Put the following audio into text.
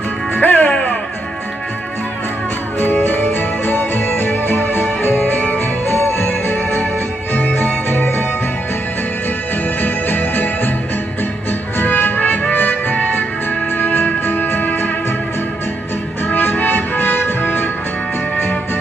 ¡Ea!